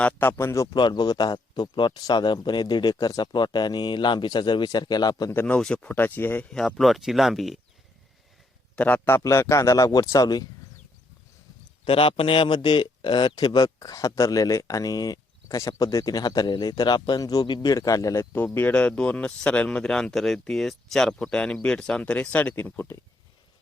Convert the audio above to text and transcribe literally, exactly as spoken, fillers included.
आता आपण जो प्लॉट बघत आहात तो प्लॉट साधारणपणे दीड एकरचा प्लॉट आहे आणि लांबीचा जर विचार केला आपण तर नऊशे फुटाची आहे ह्या प्लॉटची लांबी आहे. तर आता आपला कांदा लागवड चालू आहे. तर आपण यामध्ये अ, ठिबक हातरलेलं आहे आणि कशा पद्धतीने हातरलेलं आहे, तर आपण जो बी बेड काढलेला आहे तो बेड दोन सरांमध्ये अंतर आहे ते चार फूट आहे आणि बेडचं अंतर आहे साडेतीन फूट आहे.